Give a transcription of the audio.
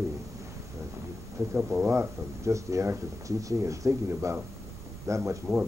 You pick up a lot from just the act of teaching and thinking about that much more.